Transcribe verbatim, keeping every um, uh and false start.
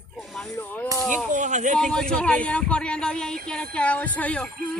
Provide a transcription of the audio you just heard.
Coman lodo. Cinco vas a hacer, cinco Con ocho salieron corriendo bien y quieren que haga ocho yo.